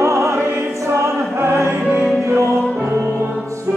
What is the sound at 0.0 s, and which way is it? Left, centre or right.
Music, right.